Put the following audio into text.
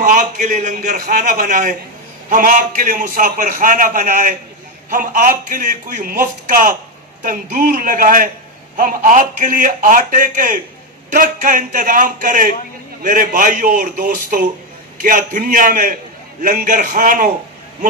आपके लिए लंगर खाना बनाए, हम आपके लिए मुसाफिर खाना बनाए, हम आपके लिए कोई मुफ्त का तंदूर लगाए, हम आपके लिए आटे के ट्रक का इंतजाम करें। मेरे भाइयों और दोस्तों, क्या दुनिया में लंगर खानों।